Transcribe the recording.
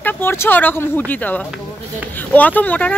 পড়ছে ওরকম হুডি দেওয়া, অত মোটা।